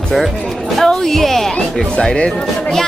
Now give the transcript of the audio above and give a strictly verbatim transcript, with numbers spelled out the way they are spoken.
Concert? Oh yeah. You excited? Yeah.